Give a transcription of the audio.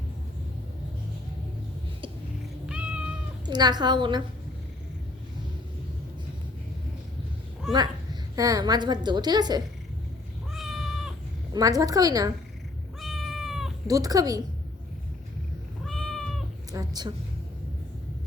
না, খাওয়াবো না। মা, হ্যাঁ মাছ ভাত দেবো, ঠিক আছে? মাছ ভাত খাবি না? দুধ খাবি? আচ্ছা।